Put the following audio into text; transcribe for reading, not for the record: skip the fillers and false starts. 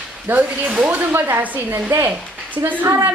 너희들이 모든 걸 다 할 수 있는데 지금 사람.